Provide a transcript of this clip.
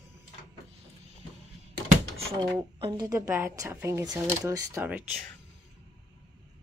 So under the bed, I think it's a little storage.